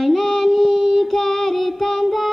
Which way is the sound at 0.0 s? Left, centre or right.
Centre.